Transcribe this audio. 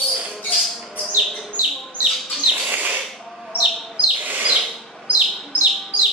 (no speech)